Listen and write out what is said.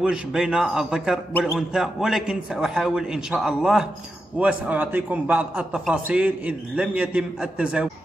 بين الذكر والأنثى، ولكن سأحاول إن شاء الله وسأعطيكم بعض التفاصيل إذ لم يتم التزاوج.